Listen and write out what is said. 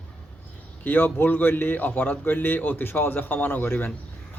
কিয়ো ভুল গইল্লে, অপরাধ গইল্লে অতি সহজে ক্ষমা ন গরিবেন।